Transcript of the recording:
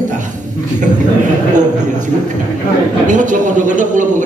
Oh iya juga. Ini aja kondo-kondo kula.